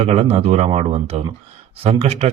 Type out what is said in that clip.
ಗಳನ್ನು ದೂರ ಮಾಡುವಂಥವನು. ಸಂಕಷ್ಟ.